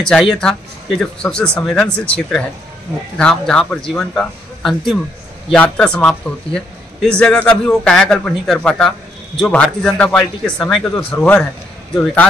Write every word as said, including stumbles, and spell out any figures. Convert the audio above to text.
चाहिए था कि जब सबसे संवेदनशील क्षेत्र है मुक्तिधाम, जहां पर जीवन का अंतिम यात्रा समाप्त होती है, इस जगह का भी वो कायाकल्प नहीं कर पाता, जो भारतीय जनता पार्टी के समय का जो धरोहर है, जो विकास।